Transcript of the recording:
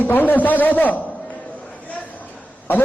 కాంగ్రెస్ కాదా? అదే.